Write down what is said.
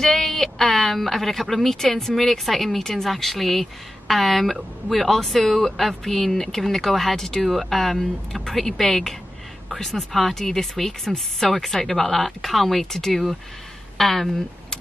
Today, I've had a couple of meetings, some really exciting meetings actually. We also have been given the go-ahead to do a pretty big Christmas party this week, so I'm so excited about that. I can't wait to do